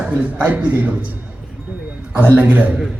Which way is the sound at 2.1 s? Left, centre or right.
Right.